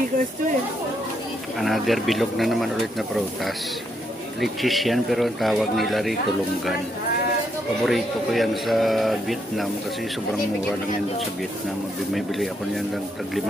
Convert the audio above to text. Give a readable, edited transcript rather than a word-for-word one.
Another bilog na naman ulit na prutas. Lichis yan pero ang tawag nila rito longgan. Paborito ko yan sa Vietnam kasi sobrang mura lang yan doon sa Vietnam. Bumibili ako niyan ng tag 5.